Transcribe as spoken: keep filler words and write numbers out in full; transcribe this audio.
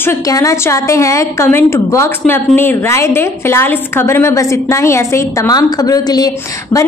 कहना चाहते हैं, कमेंट बॉक्स में अपनी राय दें। फिलहाल इस खबर में बस इतना ही। ऐसे ही तमाम खबरों के लिए बने।